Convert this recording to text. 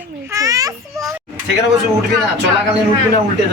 সেখানে বসে উঠবি না, চলাকালীন উঠবি না, উল্টে।